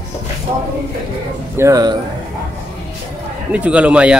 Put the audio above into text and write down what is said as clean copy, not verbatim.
Ya. Ini juga lumayan.